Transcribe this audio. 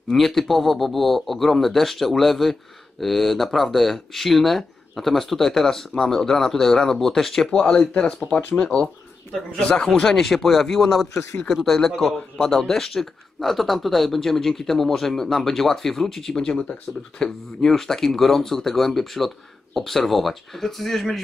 Nietypowo, bo było ogromne deszcze, ulewy, naprawdę silne. Natomiast tutaj teraz mamy od rana, tutaj rano było też ciepło, ale teraz popatrzmy, o, zachmurzenie się pojawiło, nawet przez chwilkę tutaj lekko padał deszczyk, no ale to tam tutaj będziemy dzięki temu może nam będzie łatwiej wrócić i będziemy tak sobie tutaj nie już w takim gorącu te gołębie przylot obserwować. Decyzję.